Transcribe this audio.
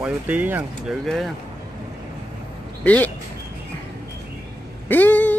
Quay tí nha, giữ ghế nha. Bí. Bí.